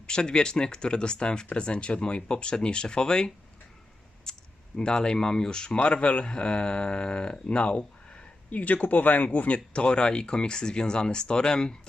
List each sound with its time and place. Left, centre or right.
0.1 s speech: left
4.3 s a sound: centre
4.8 s speech: centre
8.4 s speech: left
9.7 s speech: left